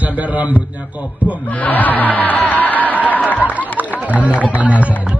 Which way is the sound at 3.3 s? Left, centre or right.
Left.